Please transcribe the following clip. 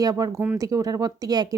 আবার ঘুম থেকে ওঠার পর থেকে একই।